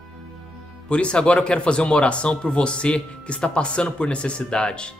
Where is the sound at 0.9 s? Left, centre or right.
Left.